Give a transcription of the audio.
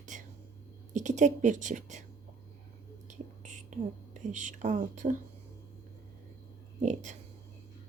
2 tek bir çift. 2, 3, 4, 5, 6, 7.